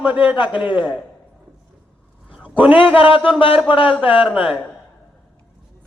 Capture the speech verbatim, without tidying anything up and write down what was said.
मध्ये टाकलेली आहे. कुणी घरातून बाहेर पडायला तयार नाही.